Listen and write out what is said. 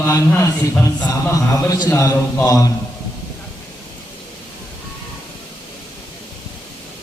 มาณ50 พรรษามหาวชิราลงกรณ์